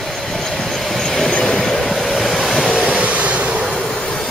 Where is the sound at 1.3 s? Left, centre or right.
Centre.